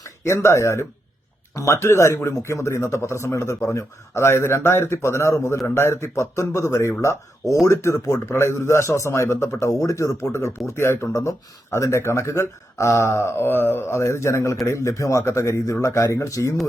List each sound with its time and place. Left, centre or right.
0.3 s a man's voice: left